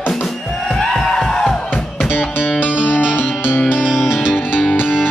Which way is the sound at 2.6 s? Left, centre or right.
Right.